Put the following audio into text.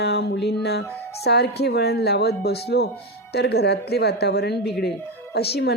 मुलींना सारखे वळण लावत बसलो तर घरातले वातावरण बिघडेल अशी.